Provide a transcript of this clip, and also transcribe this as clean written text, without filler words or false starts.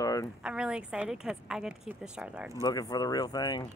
I'm really excited because I get to keep this Charizard. Looking for the real thing.